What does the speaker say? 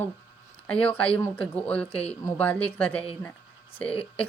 Ayaw kayo mo kaguol kay mobalik ra diay na. So,